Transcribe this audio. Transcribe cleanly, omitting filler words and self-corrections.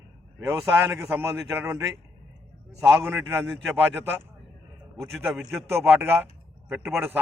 వ్యవసాయానికి సంబంధించినటువంటి సాగునీటిని అందించే బాధ్యత, ఉచిత విద్యుత్తో పాటుగా పెట్టుబడి.